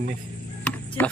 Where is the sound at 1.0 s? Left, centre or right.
Centre.